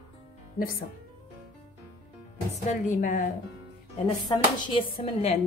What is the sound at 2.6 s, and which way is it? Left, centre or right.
Speech, left.